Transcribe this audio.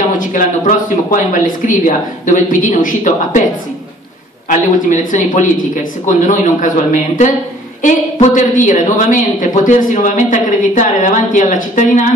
Che l'anno prossimo qua in Valle Scrivia, dove il PD ne è uscito a pezzi alle ultime elezioni politiche, secondo noi non casualmente, e poter dire nuovamente, potersi nuovamente accreditare davanti alla cittadinanza.